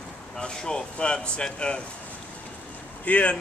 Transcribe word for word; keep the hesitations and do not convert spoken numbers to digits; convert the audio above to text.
Thou sure firm set earth. Here.